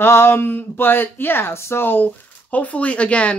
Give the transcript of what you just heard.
But yeah, so hopefully, again,